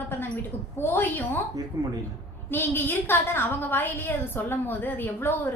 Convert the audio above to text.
பிறந்தவங்க வீட்டுக்கு போயும் இருக்க முடியல. நீ இங்க இருக்காதன்னு அவங்க வாயிலேயே அது சொல்லும் போது அது எவ்வளோ ஒரு.